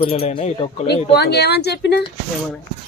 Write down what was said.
పిల్లలైనా ఇటు ఒక్కరు. నీకు ఫోన్ చేయమని చెప్పినా. ఏమని?